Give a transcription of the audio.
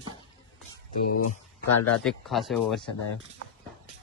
તો કાલ રાતે ખાસો એવો વરસાદ આવ્યો.